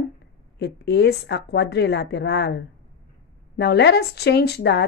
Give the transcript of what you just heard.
It is a quadrilateral. Now, let us change that.